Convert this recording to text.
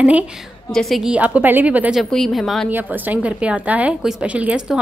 मैंने, जैसे कि आपको पहले भी पता, जब कोई मेहमान या फर्स्ट टाइम घर पे आता है, कोई स्पेशल गेस्ट, तो।